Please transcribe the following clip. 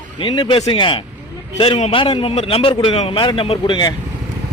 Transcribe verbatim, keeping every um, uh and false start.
நின்று பேசுங்க. சரி, உங்க madam number number கொடுங்க. உங்க மேடம் நம்பர் கொடுங்க.